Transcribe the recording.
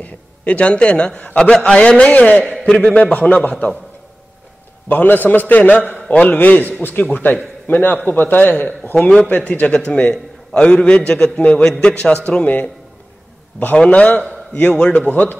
है, ये जानते हैं ना। अब आया नहीं है फिर भी मैं भावना बहाता हूं। भावना समझते हैं ना, ऑलवेज उसकी घुटाई। मैंने आपको बताया है होम्योपैथी जगत में, आयुर्वेद जगत में, वैद्यक शास्त्रों में भावना ये वर्ड बहुत।